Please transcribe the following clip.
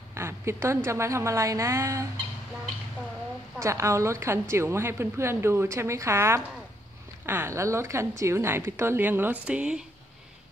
อ่ะพี่ต้นจะมาทำอะไรนะ จะเอารถคันจิ๋วมาให้เพื่อนๆดูใช่ไหมครับ แล้วรถคันจิ๋วไหนพี่ต้นเลี้ยงรถสิ